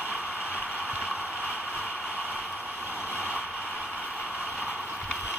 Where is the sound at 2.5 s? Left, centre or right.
Right.